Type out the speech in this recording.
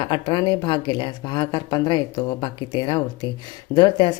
18ने भाग गेल्यास भागाकार 15 येतो व बाकी 13 उरते. जर त्यास